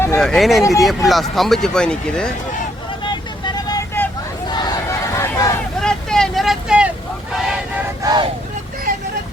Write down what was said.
ஏனேன் வீதியே ஃபுல்லாக ஸ்தம்பிச்சு போய் நிற்கிது. நிறுத்து நிறுத்து.